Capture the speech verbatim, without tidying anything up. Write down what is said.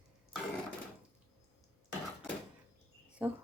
So.